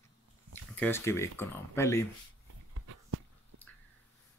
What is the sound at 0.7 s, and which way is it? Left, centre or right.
Speech, centre.